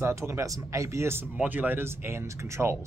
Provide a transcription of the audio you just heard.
Talking about some ABS modulators and controls.